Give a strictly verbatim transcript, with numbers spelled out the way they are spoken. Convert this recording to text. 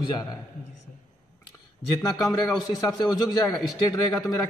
जा रहा है। जी सर। जितना कम रहेगा उस हिसाब से वो झुक जाएगा, स्ट्रेट रहेगा तो मेरा।